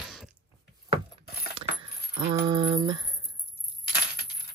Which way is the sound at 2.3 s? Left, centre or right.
Centre.